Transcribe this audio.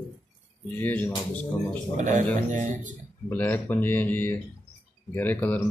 ये जनाब इसका माशाअल्लाह ब्लैक पंजे हैं। ब्लैक पंजे हैं जी, ये गहरे कलर।